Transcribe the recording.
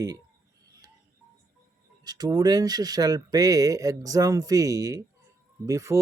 Students shall pay exam fee before.